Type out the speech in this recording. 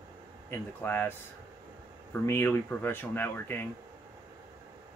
in the class. For me, it'll be professional networking.